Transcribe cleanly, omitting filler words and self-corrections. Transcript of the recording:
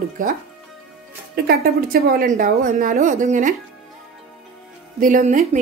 കൊടുക്കുക. ഒരു കട്ട പിടിച്ച പോലെ ഉണ്ടാവും, എന്നാലും അതിങ്ങനെ ഇതിലൊന്ന്.